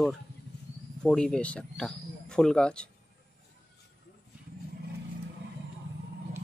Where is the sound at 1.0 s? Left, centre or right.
Centre.